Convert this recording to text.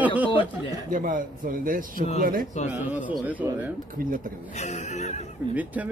高知で。いや、まあ、それで、職はね、そうそうそう。そうね、そうね。クビになったけどね。めちゃめ